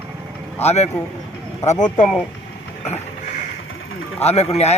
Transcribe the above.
ఆమెకు ప్రభుత్వము ఆమెకు న్యాయం.